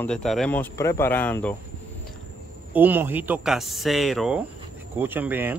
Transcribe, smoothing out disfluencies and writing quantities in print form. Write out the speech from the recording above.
Donde estaremos preparando un mojito casero. Escuchen bien.